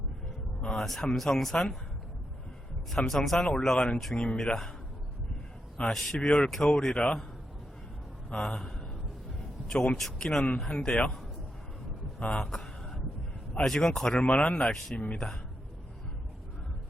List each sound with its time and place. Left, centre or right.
0.6 s a sound: centre
0.9 s speech: centre
3.1 s speech: centre
5.8 s speech: centre
6.1 s speech: centre
8.3 s speech: centre
12.4 s a sound: centre
13.7 s speech: centre
14.2 s speech: left